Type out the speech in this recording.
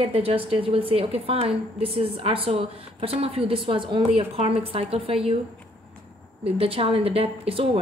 Get the justice. You will say, okay, fine, this is also, for some of you, this was only a karmic cycle for you. The challenge, the death, it's over.